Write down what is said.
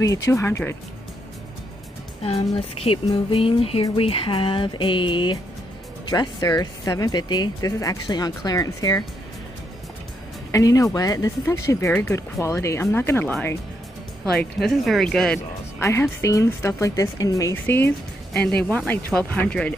Be 200. Let's keep moving. Here we have a dresser, $750. This is actually on clearance here. And you know what? This is actually very good quality. I'm not gonna lie. Like, this is very good. Awesome. I have seen stuff like this in Macy's, and they want like 1200.